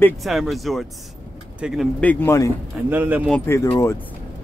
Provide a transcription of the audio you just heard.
Big time resorts, taking them big money, and none of them won't pave the roads.